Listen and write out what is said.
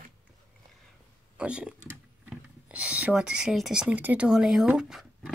Och så att det ser lite snyggt ut att hålla ihop.